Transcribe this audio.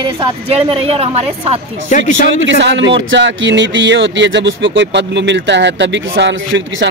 मेरे साथ जेल में रही और हमारे साथ थी। क्या संयुक्त किसान मोर्चा की नीति ये होती है, जब उस पर कोई पद मिलता है तभी किसान संयुक्त किसान।